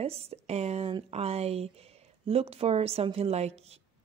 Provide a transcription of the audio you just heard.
And I looked for something like